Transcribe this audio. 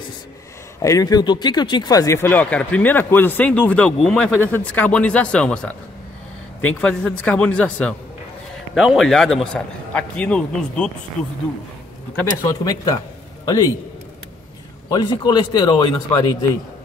Aí ele me perguntou o que que eu tinha que fazer. Eu falei, ó, cara, primeira coisa, sem dúvida alguma, é fazer essa descarbonização, moçada. Tem que fazer essa descarbonização. Dá uma olhada, moçada, aqui nos dutos do cabeçote, como é que tá. Olha aí. Olha esse colesterol aí nas paredes aí.